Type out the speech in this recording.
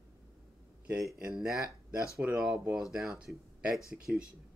Okay, and that's what it all boils down to, execution.